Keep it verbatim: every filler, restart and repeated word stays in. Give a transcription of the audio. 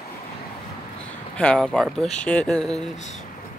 Have our bushes.